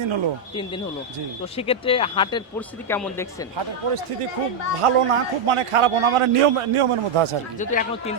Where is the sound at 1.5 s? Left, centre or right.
Centre.